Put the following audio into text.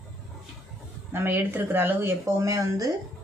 நம்ம எடுத்துருக்கிற அளவு எப்போவுமே வந்து.